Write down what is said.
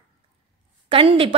கண்டிப்பாக.